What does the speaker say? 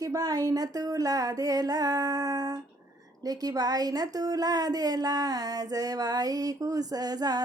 बाईन तुला देला, लेकी बाईन तुला देला, जवाई खुश झाला.